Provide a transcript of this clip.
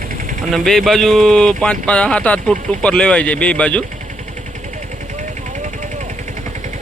અને બે બાજુ 5 5 7 7 ફૂટ ઉપર લેવાય જાય બે બાજુ.